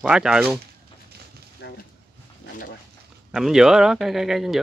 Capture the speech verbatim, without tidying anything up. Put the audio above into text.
Quá trời luôn. Đâu rồi? Nằm đâu rồi? Nằm ở giữa đó, cái cái cái giữa.